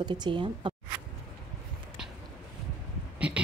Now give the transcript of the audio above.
ഒക്കെ ചെയ്യാം.